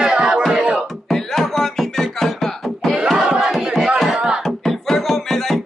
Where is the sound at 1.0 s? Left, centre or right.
Centre.